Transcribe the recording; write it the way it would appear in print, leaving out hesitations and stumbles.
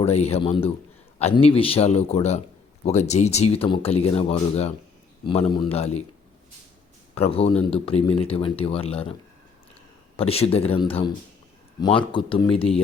కూడా ఇహమందు అన్ని విషయాల్లో కూడా ఒక జయ జీవితము కలిగిన వారుగా మనం ఉండాలి. ప్రభువునందు ప్రియమైనటువంటి వాళ్ళారా, పరిశుద్ధ గ్రంథం మార్కు 9.